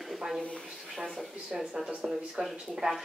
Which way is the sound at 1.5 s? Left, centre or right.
Centre.